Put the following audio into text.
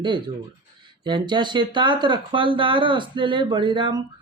जोड. यांच्या शेतात रखवालदार असलेले बळीराम.